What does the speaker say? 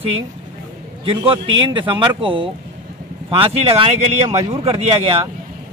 सिंह, जिनको 3 दिसंबर को फांसी लगाने के लिए मजबूर कर दिया गया।